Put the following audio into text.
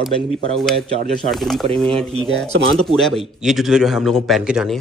Bank भी पड़ा हुआ है, चार्जर शार्जर भी पड़े हुए हैं, ठीक है, सामान तो पूरा है भाई। ये जूते जो है हम लोगों को पहन के जाने हैं।